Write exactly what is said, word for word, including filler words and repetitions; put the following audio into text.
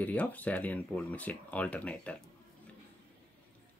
Theory of salient pole machine alternator.